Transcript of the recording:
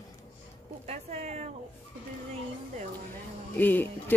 Essa é o desenho dela, né? E